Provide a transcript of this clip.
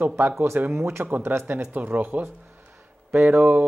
Opaco, se ve mucho contraste en estos rojos, pero